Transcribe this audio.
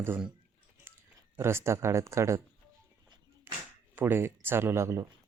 रस्ता काढत काढत पुढे चालू लागलो.